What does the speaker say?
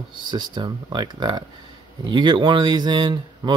system like that. And you get one of these in,